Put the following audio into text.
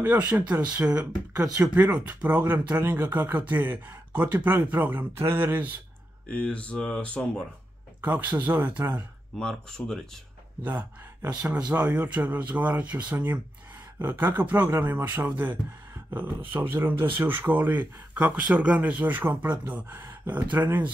Još interesuje, kad si u Pirotu, program treninga kakav ti je, ko ti pravi program? Trener iz? Iz Sombora. Kako se zove trener? Marko Sudarić. Da, ja sam ga zvao juče, razgovarat ću sa njim. Kakav program imaš ovde, s obzirom da si u školi, kako se organizuješ kompletno? Trening?